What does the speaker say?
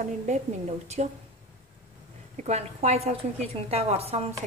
Lên bếp mình nấu trước. Thì các bạn, khoai sau khi chúng ta gọt xong sạch.